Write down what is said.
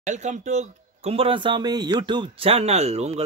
Welcome to Kumbaransamy YouTube channel. உங்கள்